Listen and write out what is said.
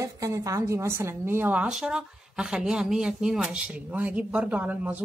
كانت عندي مثلا 110 هخليها 122، وهجيب برضو على المازورة.